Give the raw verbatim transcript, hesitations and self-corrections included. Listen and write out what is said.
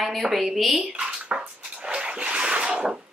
My new baby.